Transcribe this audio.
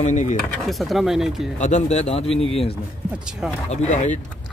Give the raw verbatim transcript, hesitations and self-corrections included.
महीने की है। ये सत्रह महीने की है। अदंत है, दांत भी नहीं किए हैं इसने। अच्छा। अभी तो हाइट।